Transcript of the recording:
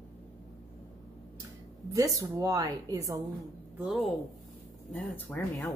This white is a little, no, it's wearing me out.